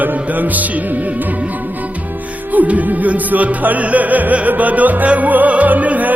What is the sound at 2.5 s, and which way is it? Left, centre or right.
Music, right.